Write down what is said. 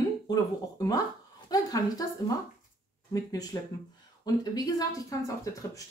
Oder wo auch immer. Und dann kann ich das immer mit mir schleppen. Und wie gesagt, ich kann es auf der Treppe stehen.